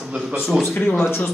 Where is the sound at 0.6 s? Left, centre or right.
Left.